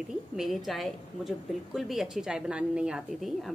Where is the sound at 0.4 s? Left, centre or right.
Centre.